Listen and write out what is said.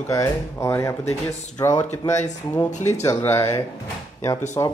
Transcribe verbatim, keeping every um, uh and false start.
चुका है। और यहाँ पे देखिए ड्रावर कितना स्मूथली चल रहा है। यहाँ पे सॉफ्ट।